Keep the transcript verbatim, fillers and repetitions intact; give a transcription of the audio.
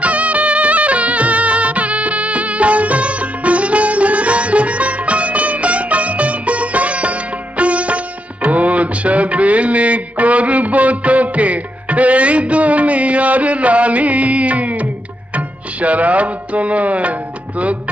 ও ছবিলি করব তোকে এই দুনিয়ার রানী, শরাব তো নয় তোকে।